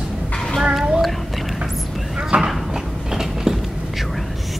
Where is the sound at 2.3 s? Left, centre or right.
Right.